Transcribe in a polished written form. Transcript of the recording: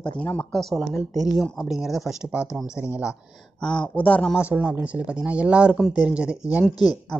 பார்த்திங்கன்னா மக்காசோளங்கள் தெரியும் அப்படிங்கிறத ஃபஸ்ட்டு பார்த்துருவோம், சரிங்களா? உதாரணமாக சொல்லணும் அப்படின்னு சொல்லி பார்த்திங்கன்னா எல்லாருக்கும் தெரிஞ்சது என்கே.